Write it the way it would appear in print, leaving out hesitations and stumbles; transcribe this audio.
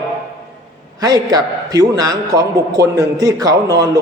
ให้กับผิวหนังของบุคคลหนึ่งที่เขานอนลง